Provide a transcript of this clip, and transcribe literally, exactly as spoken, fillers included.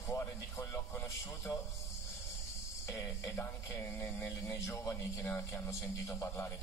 Cuore di chi l'ho conosciuto e, ed anche nei, nei, nei giovani che, che hanno sentito parlare.